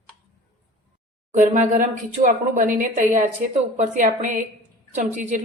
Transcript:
ગરમા ગરમ ખીચું આપણું બનીને તૈયાર છે. તો ઉપરથી આપણે 1 ચમચી જેટલું.